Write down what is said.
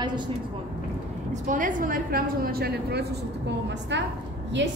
Праздничный звон. Исполняет звонарь храма в начале Троицу Салтыкова моста. Есть.